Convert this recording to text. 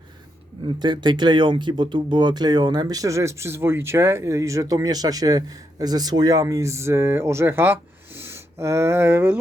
Tej klejonki, bo tu było klejone. Myślę, że jest przyzwoicie i że to miesza się ze słojami z orzecha.